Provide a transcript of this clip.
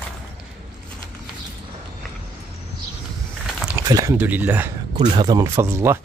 فالحمد لله، كل هذا من فضل الله.